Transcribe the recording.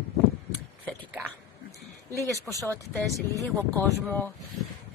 Θετικά. Λίγες ποσότητες, λίγο κόσμο.